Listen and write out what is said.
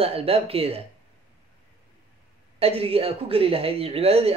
Albaabkeeda ajrigii aad ku geli lahayd iyo cibaadadii.